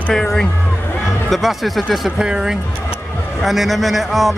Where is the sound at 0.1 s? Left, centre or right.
Centre.